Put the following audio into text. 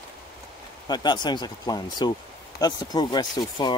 In fact, that sounds like a plan. So that's the progress so far.